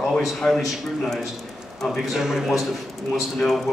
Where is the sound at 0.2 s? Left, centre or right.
Centre.